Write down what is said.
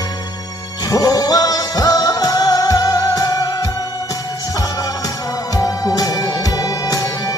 좋아서 사랑하고.